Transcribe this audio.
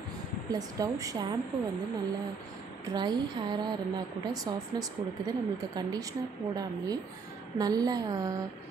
Plus tau shampoo வந்து நல்லா try ஹேராக இருந்தால் கூட சாஃப்ட்னஸ் கொடுக்குது. நம்மளுக்கு கண்டிஷ்னர் போடாமையே நல்லா.